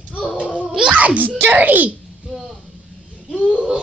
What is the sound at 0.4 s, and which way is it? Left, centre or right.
Babbling, right.